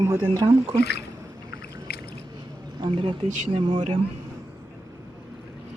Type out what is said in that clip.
Годин ранку. Адріатичне море.